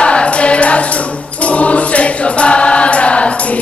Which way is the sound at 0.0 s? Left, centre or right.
Left.